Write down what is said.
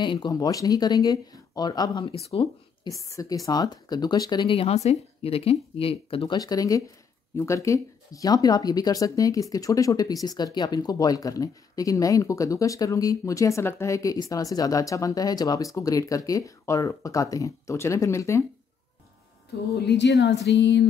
इनको हम वॉश नहीं करेंगे। और अब हम इसको इसके साथ कद्दूकश करेंगे यहाँ से, ये देखें, ये कद्दूकश करेंगे यूँ करके, या फिर आप ये भी कर सकते हैं कि इसके छोटे छोटे पीसेस करके आप इनको बॉईल कर लें, लेकिन मैं इनको कद्दूकश कर लूँगी। मुझे ऐसा लगता है कि इस तरह से ज़्यादा अच्छा बनता है जब आप इसको ग्रेट करके और पकाते हैं। तो चलें फिर मिलते हैं। तो लीजिए नाज़रीन,